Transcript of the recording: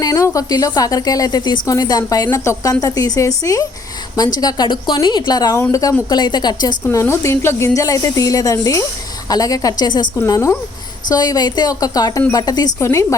నేను 1 కిలో కాకరకాయలు అయితే తీసుకొని దానిపైన తొక్కంతా తీసేసి మంచిగా కడుక్కొని ఇట్లా రౌండ్గా ముక్కలు అయితే కట్ చేసుకున్నాను. దీంట్లో గింజలు అయితే తీయలేదండి, అలాగే కట్ చేసేసుకున్నాను. సో ఇవైతే ఒక కాటన్ బట్ట తీసుకొని.